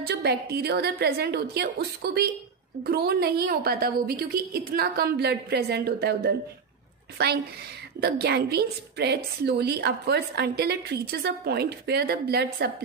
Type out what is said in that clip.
जो बैक्टीरिया उधर प्रेजेंट होती है उसको भी ग्रो नहीं हो पाता वो भी, क्योंकि इतना कम ब्लड प्रेजेंट होता है उधर। Fine. The gangrene spreads slowly upwards until it reaches a point where the blood supply